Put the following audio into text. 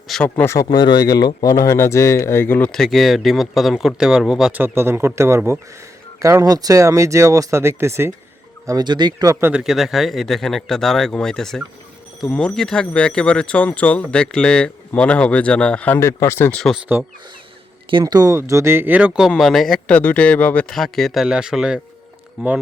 স্বপ্ন স্বপ্নই রয়ে গেল। মনে হয় না যে এইগুলো থেকে ডিম উৎপাদন করতে পারবো, বাচ্চা উৎপাদন করতে পারবো। কারণ হচ্ছে আমি যে অবস্থা দেখতেছি, আমি যদি একটু আপনাদেরকে দেখাই, এই দেখেন একটা দাঁড়ায় ঘুমাইতেছে। তো মুরগি থাকবে একেবারে চঞ্চল, দেখলে মনে হবে যে না 100% সুস্থ, কিন্তু যদি এরকম মানে একটা দুইটা এভাবে থাকে তাহলে আসলে মন।